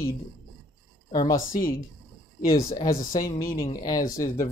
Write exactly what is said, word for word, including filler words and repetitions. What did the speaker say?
Or Masig is has the same meaning as the